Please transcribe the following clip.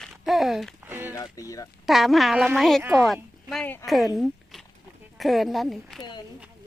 เออ ตีแล้วตีแล้ว ถามหาเราไม่ให้กอด ไม่ เขิน เขินแล้วนี่ เขิน